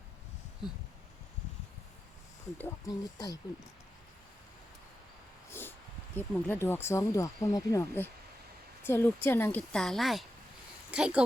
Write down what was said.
พุ้นดอกหนึ่งอยู่ใต้พุ้น เก็บหม่องละดอกสองดอกพ่อแม่พี่น้องเอ้ย เที่ยวลุกเที่ยวนั่งจนตาลาย ใครก็